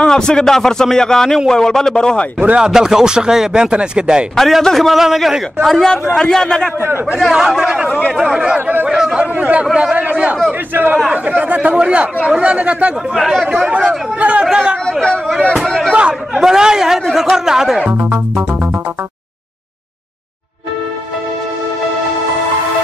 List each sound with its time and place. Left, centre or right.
0.0 s a man's voice: centre
2.6 s speech: centre
4.4 s a man's voice: centre
7.3 s speech: centre
8.5 s a man's voice: right
8.8 s speech: centre
10.7 s a man's voice: right
11.1 s speech: right
13.1 s speech: centre
13.7 s speech: right
14.9 s speech: centre
15.6 s a sound: centre
15.9 s speech: right
16.3 s speech: centre